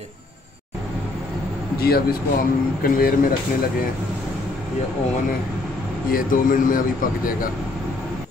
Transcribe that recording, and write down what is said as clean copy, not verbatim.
जी अब इसको हम कन्वेयर में रखने लगे हैं। ये ओवन है, ये 2 मिनट में अभी पक जाएगा।